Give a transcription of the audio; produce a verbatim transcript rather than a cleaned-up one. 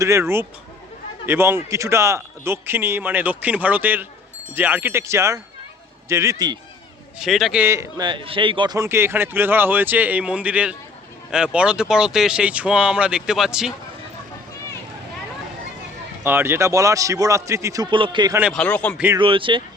মন্দিরের রূপ এবং কিছুটা দক্ষিণী, মানে দক্ষিণ ভারতের যে আর্কিটেকচার, যে রীতি, সেইটাকে, সেই গঠনকে এখানে তুলে ধরা হয়েছে। এই মন্দিরের পরতে পরতে সেই ছোঁয়া আমরা দেখতে পাচ্ছি। আর যেটা বলার, শিবরাত্রি তিথি উপলক্ষে এখানে ভালো রকম ভিড় রয়েছে।